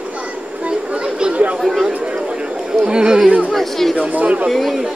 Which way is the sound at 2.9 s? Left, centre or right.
Right.